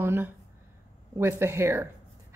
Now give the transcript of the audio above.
With the hair.